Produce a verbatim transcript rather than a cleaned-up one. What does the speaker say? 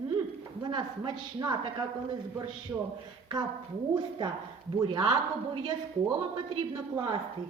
М, вона смачна така, коли з борщом. Капуста, буряк обов'язково потрібно класти.